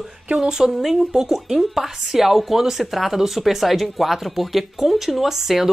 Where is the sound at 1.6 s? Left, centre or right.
Centre.